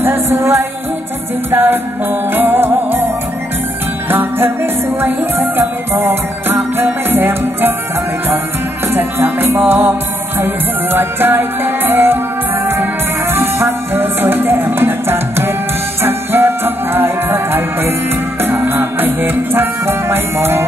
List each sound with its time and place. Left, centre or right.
0.0 s music: right
4.1 s music: right
8.9 s music: right
13.3 s music: right